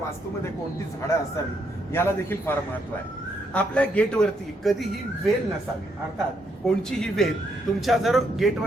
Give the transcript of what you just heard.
वास्तूमध्ये कोणती झाडं असावी याला देखील फार महत्व आहे. आपल्या गेटवरती कधीही वेल नसावी, अर्थात कोणचीही वेल तुमच्या जर गेटवर.